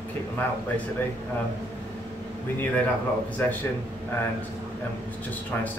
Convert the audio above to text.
Keep them out basically. We knew they'd have a lot of possession and just try and stay.